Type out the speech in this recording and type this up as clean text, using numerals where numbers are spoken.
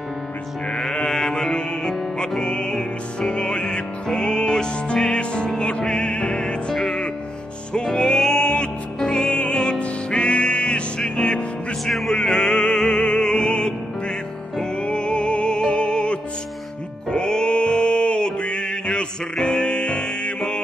В землю потом свои кости сложите, сладко от жизни в земле отдыхать. Годы незримо.